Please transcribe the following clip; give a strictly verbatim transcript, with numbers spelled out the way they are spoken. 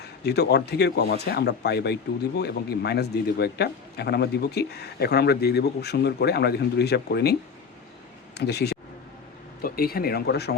যেহেতু অর্ধেকের কম আছে, আমরা pi by two দিব এবং কি মাইনাস দিয়ে দেবো একটা। এখন আমরা দিব কি? এখন আমরা দিয়ে দেবো খুব সুন্দর করে। আমরা এখানে দুটো হিসাব করে নিই যে সেই। তো এখানে অঙ্কটা।